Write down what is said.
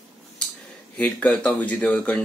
Hate करता हूँ विजय देवरकोंडा।